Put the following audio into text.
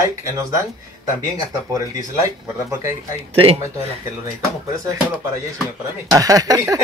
Like que nos dan, también hasta por el dislike, ¿verdad? Porque hay momentos en los que lo necesitamos, pero eso es solo para Jason y para mí.